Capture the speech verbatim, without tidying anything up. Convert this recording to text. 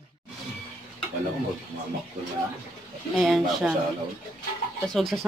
Kala ko magmamakto na. Ayan siya. Tapos huwag.